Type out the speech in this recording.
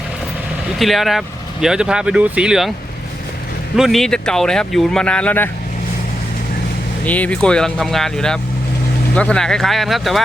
ที่แล้วนะครับ เดี๋ยวจะพาไปดูสีเหลือง รุ่นนี้จะเก่านะครับ อยู่มานานแล้วนะ นี่พี่โก้ยกำลังทำงานอยู่นะครับ ลักษณะคล้ายๆกันครับ แต่ว่า